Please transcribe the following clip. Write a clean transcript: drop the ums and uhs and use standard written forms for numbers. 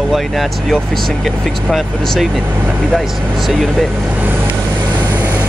Away now to the office and get things planned for this evening. Happy days. See you in a bit.